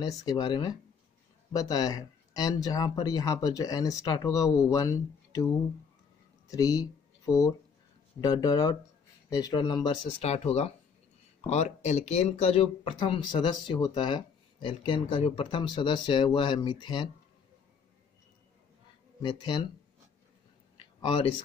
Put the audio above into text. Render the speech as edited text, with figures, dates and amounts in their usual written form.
इसके बारे में बताया है। एन जहाँ पर, यहाँ पर जो एन स्टार्ट होगा वो 1 2 3 4 dot dot dot natural number से स्टार्ट होगा। और एल्केन का जो प्रथम सदस्य होता है, एल्केन का जो प्रथम सदस्य है वह है मीथेन। और इस।